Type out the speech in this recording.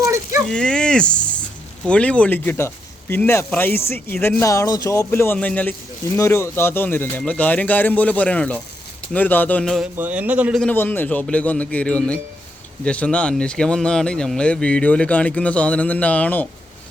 Yes, പൊളി പൊളിക്കട്ടോ. പിന്നെ price ഇതന്നെയാണോ? ഷോപ്പിൽ വന്നു കഴിഞ്ഞാൽ ഇന്നൊരു താത്ത വന്നിരുന്നു. നമ്മൾ കാര്യം കാര്യം പോലെ പറയണല്ലോ. ഇന്നൊരു താത്ത വന്ന് എന്നെ കണ്ടിട്ട് ഇങ്ങനെ വന്ന് ഷോപ്പിലേക്ക് വന്ന് കയറി വന്ന് ജസ്റ്റ് ഒന്ന് അന്വേഷിക്കാൻ വന്നതാണ്. നമ്മൾ വീഡിയോയിൽ കാണിക്കുന്ന സാധനം തന്നെ ആണോ?